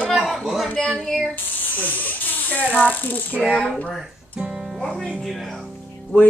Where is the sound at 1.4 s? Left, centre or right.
Left.